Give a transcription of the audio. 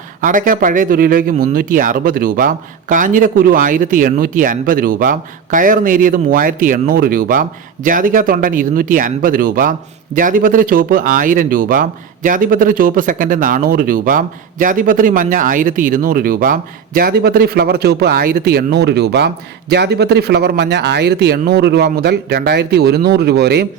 അടയ്ക്ക പഴയ തൊലിയിലേക്ക് 360 രൂപ. കാഞ്ഞിരക്കുരു 1850 രൂപ. കയർ നേരിയത് 3800 രൂപ. ജാതിക്ക തൊണ്ടൻ 250 രൂപ. ജാതിപത്രി ചുവപ്പ് 1000 രൂപ. ജാതിപത്രി ചുവപ്പ് സെക്കൻഡ് 400 രൂപ. ജാതിപത്രി മഞ്ഞ 1200 രൂപ. ജാതിപത്രി ഫ്ലവർ ചുവപ്പ് 1800 രൂപ. ജാതിപത്രി ഫ്ലവർ മഞ്ഞ 1800 രൂപ മുതൽ 2100 രൂപ വരെ.